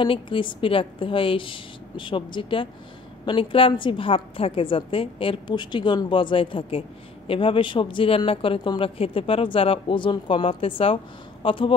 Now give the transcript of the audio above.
Crispy রাখতে হয় এই সবজিটা, মানে ক্রাঞ্চি ভাব থাকে যাতে এর পুষ্টিগুণ বজায় থাকে। এভাবে সবজি রান্না করে তোমরা খেতে পারো যারা ওজন কমাতে চাও অথবা।